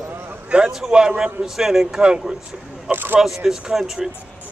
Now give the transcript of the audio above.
That's who I represent in Congress across this country.